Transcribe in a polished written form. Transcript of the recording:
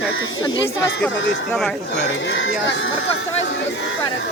Андрій, ставай скоро. Ти малий ставай попереду. Так, Марко, ставай попереду.